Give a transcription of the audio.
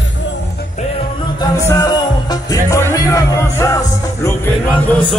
Pero no cansado, y conmigo gozas lo que no has gozado.